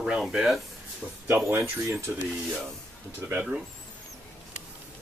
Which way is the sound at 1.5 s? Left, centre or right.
Right.